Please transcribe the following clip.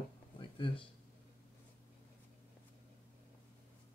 Like this.